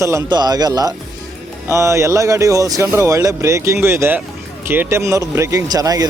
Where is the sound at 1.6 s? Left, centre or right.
Right.